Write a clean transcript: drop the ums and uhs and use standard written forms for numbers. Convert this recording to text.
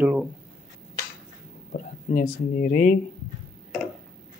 Dulu. Beratnya sendiri.